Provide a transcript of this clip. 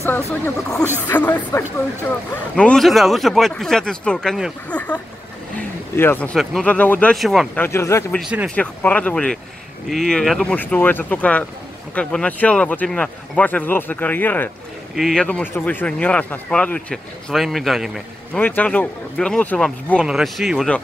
Сотня только хуже становится, так что что. Ну лучше, да, лучше брать 50 и 100, конечно. Ясно, Соф. Ну тогда удачи вам. Так держать. Вы действительно всех порадовали. И я думаю, что это только, ну, как бы начало вот именно вашей взрослой карьеры. И я думаю, что вы еще не раз нас порадуете своими медалями. Ну и также вернуться вам в сборную России уже.